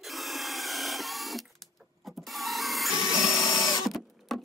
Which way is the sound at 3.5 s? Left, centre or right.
Left.